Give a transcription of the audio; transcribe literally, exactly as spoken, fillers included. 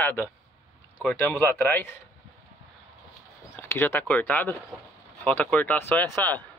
Cortamos lá atrás. Aqui já tá cortado. Falta cortar só essa.